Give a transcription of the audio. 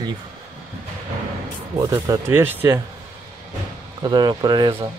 Слив. Вот это отверстие, которое прорезал.